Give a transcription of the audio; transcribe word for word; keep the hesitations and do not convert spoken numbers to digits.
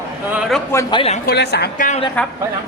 เอ่อรบกวนถอยหลังคนละสามก้าวนะครับถอยหลัง